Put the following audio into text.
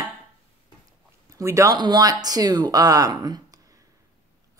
We don't want to